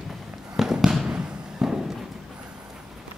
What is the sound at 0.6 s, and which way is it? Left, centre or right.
Fireworks, centre.